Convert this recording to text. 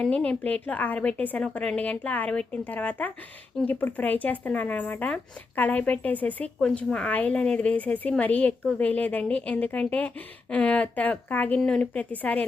అన్నీ నేను ప్లేట్లో ఆరబెట్టేసాను. ఒక 2 గంటలు ఆరబెట్టిన తర్వాత ఇంక ఇప్పుడు ఫ్రై చేస్తున్నాను అనమాట. కళాయి పెట్టేసేసి కొంచెం ఆయిల్ అనేది వేసేసి, మరీ ఎక్కువ వేయలేదండి, ఎందుకంటే కాగిన నూనె ప్రతిసారి.